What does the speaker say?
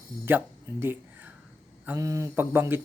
Jack, hindi. Ang pagbanggit.